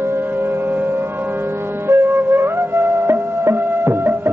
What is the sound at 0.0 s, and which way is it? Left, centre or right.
Music, right.